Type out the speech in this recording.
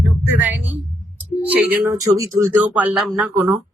ঢুকতে দেয়নি, সেই জন্য ছবি তুলতেও পারলাম না কোনো।